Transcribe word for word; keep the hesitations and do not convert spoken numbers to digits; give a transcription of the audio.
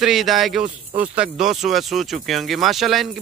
ईद आएगी उस उस तक दो सुए सू चुकी होंगी माशाल्लाह। इनकी।